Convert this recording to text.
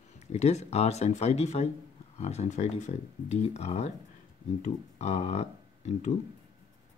It is r sin phi d phi, r sin phi d phi, dr into r into.